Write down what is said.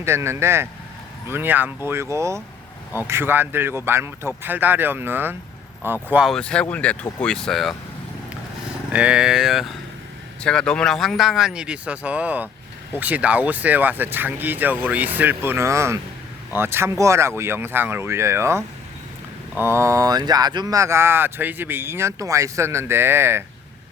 됐는데 눈이 안 보이고 귀가 안 들리고 말 못하고 팔다리 없는 고아원 세 군데 돕고 있어요. 제가 너무나 황당한 일이 있어서 혹시 라오스에 와서 장기적으로 있을 분은 참고하라고 영상을 올려요. 이제 아줌마가 저희 집에 2년 동안 있었는데.